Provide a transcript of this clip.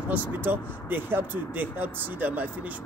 Hospital. They helped see that my finish.